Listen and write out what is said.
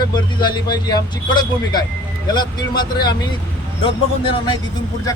भरती झाली पाहिजे, ही आमची कडक भूमिका आहे. याला तीळ मात्र आम्ही डगमगून देणार नाही. तिथून पुढच्या.